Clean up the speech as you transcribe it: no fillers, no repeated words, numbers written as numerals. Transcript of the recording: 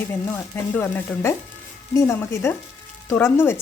വെന്ത് വന്നിട്ടുണ്ട്. ഇനി നമുക്കിത് തുറന്ന് വെച്ച്.